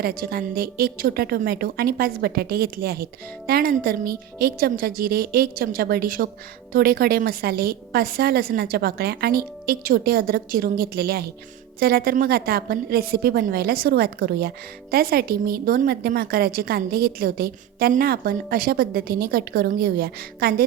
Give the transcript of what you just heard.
आकाराचे कांदे, एक छोटा टोमॅटो आणि 5 बटाटे घेतले आहेत. त्यानंतर मी 1 चमचा जिरे, 1 चमचा बडीशोप, थोडे खडे मसाले, 5-6 लसणाच्या पाकळ्या आणि एक छोटे अद्रक चिरून घेतलेले आहे. चला तर मग आता आपण रेसिपी बनवायला सुरुवात करूया. त्यासाठी मी 2 मध्यम आकाराचे कांदे घेतले होते, त्यांना आपण अशा पद्धतीने कट करून घेऊया. कांदे.